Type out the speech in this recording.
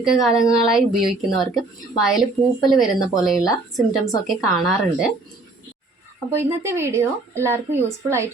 ദീർഘകാലങ്ങളായി ഉപയോഗിക്കുന്നവർക്ക് വായിൽ പൂപ്പൽ വരുന്ന പോലെയുള്ള സിംറ്റംസൊക്കെ കാണാറുണ്ട്. അപ്പോൾ ഇന്നത്തെ വീഡിയോ എല്ലാവർക്കും യൂസ്ഫുൾ ആയിട്ട്.